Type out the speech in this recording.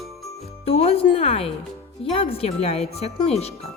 Хто знає, як з'являється книжка?